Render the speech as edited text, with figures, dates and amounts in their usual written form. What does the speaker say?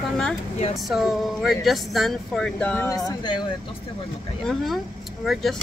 Mama? Yeah. So we're just done for the... We're just